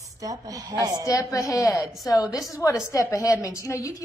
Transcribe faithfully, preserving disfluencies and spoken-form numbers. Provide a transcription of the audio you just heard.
Step ahead. A step ahead. So this is what a step ahead means. You know, you've